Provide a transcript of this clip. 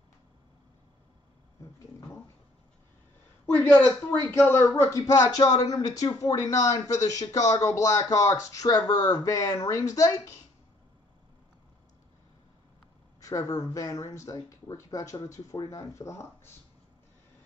We've got a three-color rookie patch auto number 249 for the Chicago Blackhawks, Trevor Van Riemsdyk. Trevor Van Riemsdyk, rookie patch auto 249 for the Hawks.